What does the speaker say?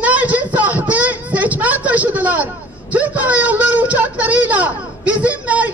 Binlerce sahte seçmen taşıdılar. Türk Hava Yolları uçaklarıyla bizim vergi